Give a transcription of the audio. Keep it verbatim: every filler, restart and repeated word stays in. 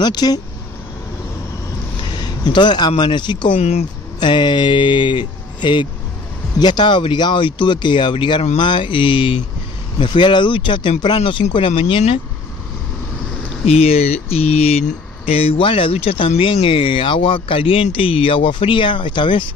Noche. Entonces amanecí con... Eh, eh, ya estaba abrigado y tuve que abrigar más y me fui a la ducha temprano, cinco de la mañana. Y, eh, y eh, igual la ducha también, eh, agua caliente y agua fría esta vez.